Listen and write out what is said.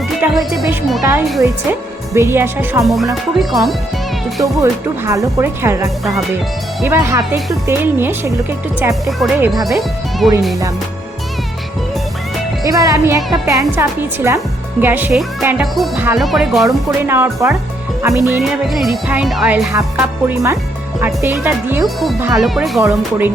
রুটিটা হয়েছে বেশ মোটাই হয়েছে, বেরিয়ে আসার সম্ভাবনা খুবই কম, তো তবুও একটু ভালো করে খেয়াল রাখতে হবে। এবার হাতে একটু তেল নিয়ে সেগুলোকে একটু চ্যাপটে করে এভাবে গড়ে নিলাম। এবার আমি একটা প্যান চাপিয়েছিলাম গ্যাসে, প্যানটা খুব ভালো করে গরম করে নেওয়ার পর আমি নিয়ে নিলাম এখানে refined oil half cup পরিমাণ, আর তেলটা দিয়েও খুব ভালো করে গরম করে।